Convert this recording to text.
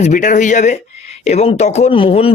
Better হয়ে যাবে এবং তখন মোহন।